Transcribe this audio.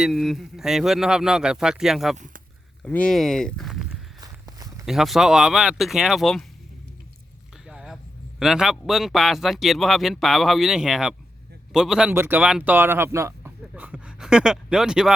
ให้เพื่อนนะครับนอกกับพักเที่ยงครับ ก็มี นี่ครับซออมาตึกแหครับผม นะครับเบื้องป่าสังเกตว่าครับเห็นป่าบ่ครับอยู่ในแหครับ ปลดพระท่านเบิดกะวานต่อนะครับเนาะ เดี๋ยวที่ว่า